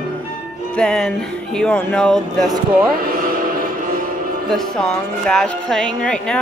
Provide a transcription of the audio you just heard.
Then you won't know the score, the song that's playing right now.